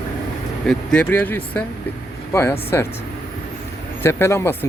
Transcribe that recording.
Ve debriyajı ise bayağı sert. Tepe lambasını